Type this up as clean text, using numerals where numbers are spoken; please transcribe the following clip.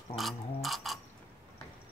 Spawning hole.